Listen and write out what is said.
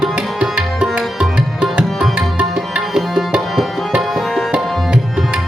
(no speech)